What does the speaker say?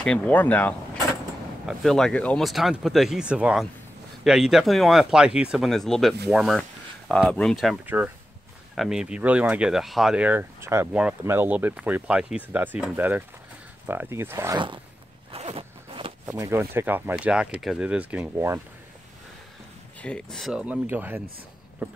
Getting warm now. I feel like it's almost time to put the adhesive on. Yeah, you definitely want to apply adhesive when it's a little bit warmer, room temperature. I mean, if you really want to get the hot air, try to warm up the metal a little bit before you apply adhesive, that's even better. But I think it's fine. I'm going to go and take off my jacket because it is getting warm. Okay, so let me go ahead and prepare.